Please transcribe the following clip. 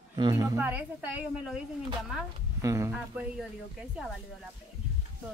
Y no parece, hasta ellos me lo dicen en llamada. Ah, pues yo digo que sí ha valido la pena.